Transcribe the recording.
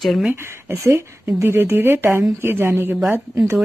में ऐसे धीरे धीरे टाइम के जाने के बाद थोड़े।